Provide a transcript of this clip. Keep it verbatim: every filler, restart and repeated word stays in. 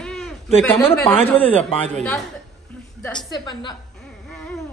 तो एक काम करो, पाँच बजे जा, पाँच बजे। दस दस से पंद्रह।